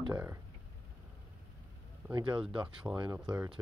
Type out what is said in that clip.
There. I think that was ducks flying up there too.